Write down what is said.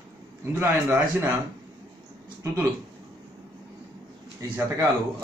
ఇందులో ఆయన రాసిన స్తుతులు, ఈ శతకాలు.